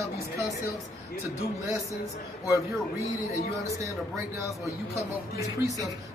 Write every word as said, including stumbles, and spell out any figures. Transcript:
These concepts to do lessons, or if you're reading and you understand the breakdowns, or you come up with these precepts.